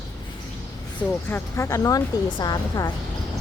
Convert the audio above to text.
สู้คัก พากันนอนตี 3 ค่ะ